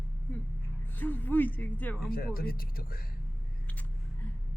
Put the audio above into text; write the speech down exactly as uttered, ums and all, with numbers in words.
To pójdzie, gdzie mam To nie powiedzieć. TikTok.